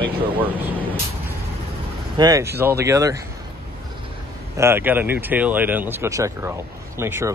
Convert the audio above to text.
Make sure it works. All right, she's all together. Got a new tail light in. Let's go check her out. Make sure.